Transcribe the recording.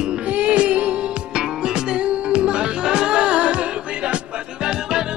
Pain within my heart.